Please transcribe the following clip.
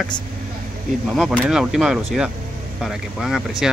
Y vamos a poner en la última velocidad para que puedan apreciar.